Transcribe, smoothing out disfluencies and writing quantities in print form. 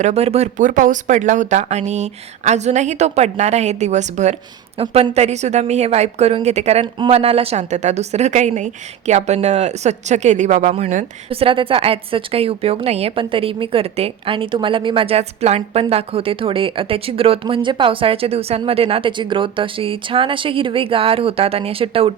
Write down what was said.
बरोबर भरपूर पाऊस पडला होता आणि अजूनही तो पडणार आहे दिवसभर, पण तरीसुद्धा मी हे वाईप करून घेते, कारण मनाला शांतता, दुसरं काही नाही की आपण स्वच्छ केली बाबा म्हणून. दुसरा त्याचा ॲज सच काही उपयोग नाही आहे, पण तरी मी करते. आणि तुम्हाला मी माझ्या आज प्लांट पण दाखवते थोडे. त्याची ग्रोथ म्हणजे पावसाळ्याच्या दिवसांमध्ये ना त्याची ग्रोथ अशी छान असे हिरवीगार होतात आणि असे.